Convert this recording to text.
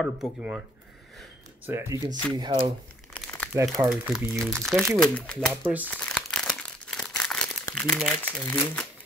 Pokemon. So yeah, you can see how that card could be used, especially with Lapras, VMAX, and V.